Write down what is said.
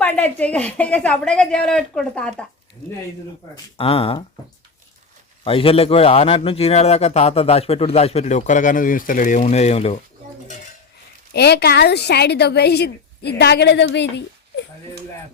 పండొచ్చు ఇక సపడగా జేబులో పెట్టుకుంటు తాత. పైసలు ఎక్కువ ఆనాటి నుంచి ఈనాడు దాకా తాత దాచిపెట్టుడు దాచిపెట్టుడు ఒక్కరికైనా చూపిస్తలేడు. ఏమున్నాయో ఏం లేవు. ఏ కాదు, సైడ్ దొబ్బేసి దగ్గర దొబ్బేది.